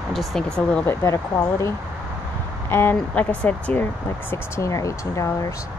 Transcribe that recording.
I just think it's a little bit better quality. And like I said, it's either like $16 or $18.